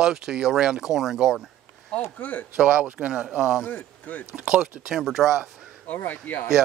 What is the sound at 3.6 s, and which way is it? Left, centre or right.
Speech, left.